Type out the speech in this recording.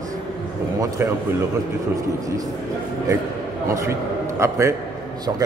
Pour montrer un peu le reste des choses qui existent. Et ensuite, après, s'organiser.